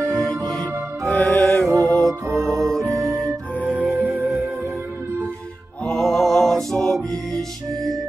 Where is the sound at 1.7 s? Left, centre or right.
Right.